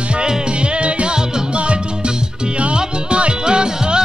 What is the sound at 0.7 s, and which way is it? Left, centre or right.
Music, right.